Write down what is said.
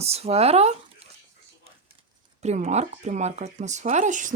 Атмосфера. Primark, Primark атмосфера.